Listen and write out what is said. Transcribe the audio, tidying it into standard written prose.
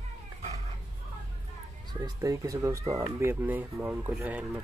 सो इस तरीके से दोस्तों आप भी अपने माउंट को जो है हेलमेट।